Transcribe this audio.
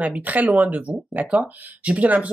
Habite très loin de vous, d'accord? J'ai plutôt l'impression